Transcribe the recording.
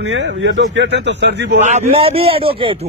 ये एडवोकेट है तो सर जी बोलेंगे। मैं भी एडवोकेट हूँ।